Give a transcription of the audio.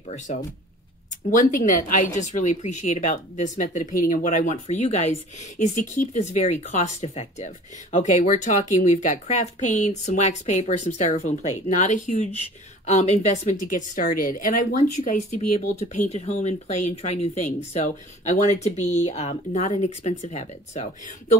So one thing that I just really appreciate about this method of painting and what I want for you guys is to keep this very cost effective. Okay, we're talking, we've got craft paint, some wax paper, some styrofoam plate, not a huge investment to get started. And I want you guys to be able to paint at home and play and try new things. So I want it to be not an expensive habit. So the